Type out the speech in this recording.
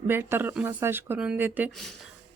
Better massage करून देते.